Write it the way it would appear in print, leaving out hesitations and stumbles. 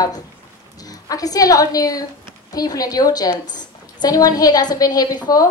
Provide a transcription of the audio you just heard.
I can see a lot of new people in the audience. Is anyone here that hasn't been here before?